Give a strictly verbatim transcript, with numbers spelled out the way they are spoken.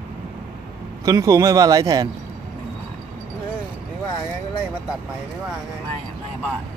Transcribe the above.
คุณครูไม่ว่าไรแทน เออไม่ว่าไงก็ไล่มาตัดใหม่ไม่ว่าไง ไม่ไม่บ่